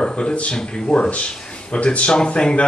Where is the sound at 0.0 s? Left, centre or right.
Left.